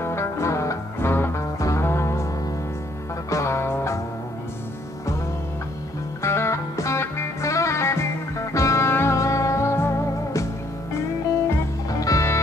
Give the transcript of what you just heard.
(no speech)